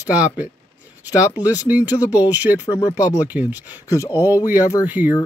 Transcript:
Stop it. Stop listening to the bullshit from Republicans, because all we ever hear